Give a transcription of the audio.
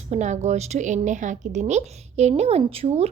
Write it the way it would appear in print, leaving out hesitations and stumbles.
Spoon ಆಗುವಷ್ಟು ಎಣ್ಣೆ ಹಾಕಿದ್ದೀನಿ. ಎಣ್ಣೆ ಒಂಚೂರು.